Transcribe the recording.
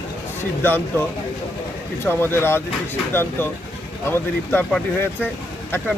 সিদ্ধান্ত, কিছু আমাদের রাজনৈতিক সিদ্ধান্ত, আমাদের ইফতার পার্টি হয়েছে। একটা।